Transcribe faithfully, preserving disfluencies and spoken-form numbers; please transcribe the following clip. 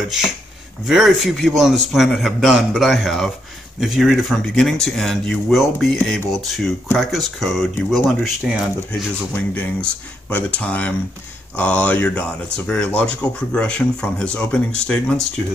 Which very few people on this planet have done, but I have. If you read it from beginning to end, you will be able to crack his code. You will understand the pages of Wingdings by the time uh, you're done. It's a very logical progression from his opening statements to his